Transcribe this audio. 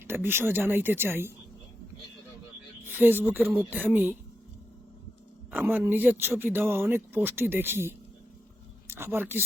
একটা বিষয় জানাইতে চাই। ফেসবুকের মধ্যে আমি আমার নিজের ছবি দেওয়া অনেক পোস্টই দেখি, আবার কিছু।